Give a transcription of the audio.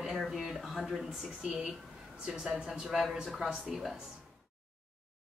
Interviewed 168 suicide attempt survivors across the U.S.